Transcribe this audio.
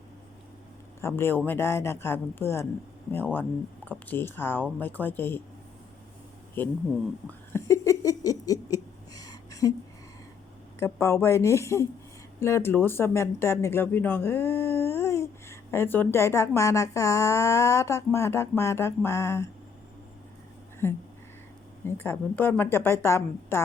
ทำเร็วไม่ได้นะคะเพื่อนๆแม่ออนกับสีขาวไม่ค่อยจะ เห็นหุ่ง กระเป๋าใบนี้ เลิศหรูสแมนแตนอีกแล้วพี่น้องเอ้ยใครสนใจทักมานะคะ ทักมาทักมาทักมา นี่ค่ะเพื่อนๆมันจะไปตาม